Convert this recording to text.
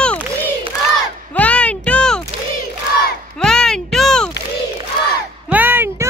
3 4 1 2 3 4 1 2 3 4 1 2.